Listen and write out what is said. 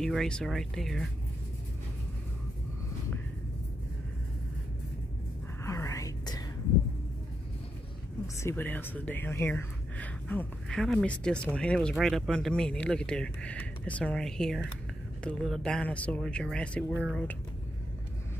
Eraser right there. All right. Let's see what else is down here. Oh, how'd I miss this one? And it was right up under me. Look at there. This one right here. The little dinosaur Jurassic World.